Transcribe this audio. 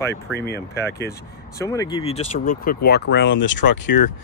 Premium package. So I'm going to give you just a real quick walk around on this truck here.